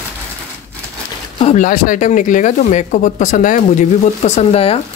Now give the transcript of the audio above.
अब last item निकलेगा जो मैक को बहुत पसंद आया, मुझे भी बहुत पसंद आया।